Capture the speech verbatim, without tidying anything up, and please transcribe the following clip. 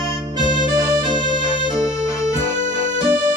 (no speech)